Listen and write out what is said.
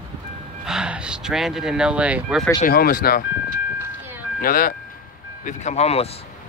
Stranded in LA. We're officially homeless now. Yeah. You know that? We've become homeless.